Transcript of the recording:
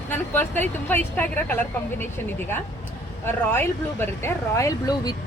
ನನಗೆ ಪರ್ಸ್ನಲಿ ತುಂಬ ಇಷ್ಟ ಆಗಿರೋ ಕಲರ್ ಕಾಂಬಿನೇಷನ್ ಇದೀಗ ರಾಯಲ್ ಬ್ಲೂ ಬರುತ್ತೆ. Royal blue with.